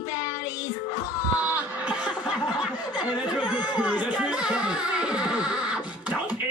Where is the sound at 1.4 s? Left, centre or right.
Centre.